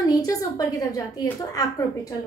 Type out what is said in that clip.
नीचे से ऊपर की तरफ जाती है तो एक्रोपेटल।